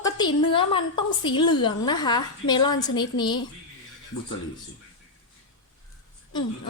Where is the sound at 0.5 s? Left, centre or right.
Centre.